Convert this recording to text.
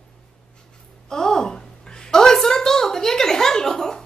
Oh, oh, eso era todo, tenía que alejarlo.